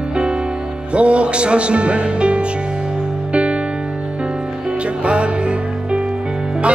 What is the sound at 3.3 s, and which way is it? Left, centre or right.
Music, right.